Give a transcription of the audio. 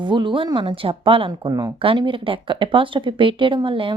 అని మనం చెప్పాలనుకున్నాం, కానీ మీరు ఇక్కడ ఎపాస్ట్రఫీ పెట్టేయడం వల్ల.